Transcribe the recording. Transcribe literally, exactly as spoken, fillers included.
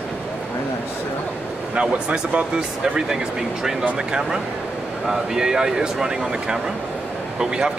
Very nice. Yeah. Now, what's nice about this, everything is being trained on the camera. Uh, the A I is running on the camera, but we have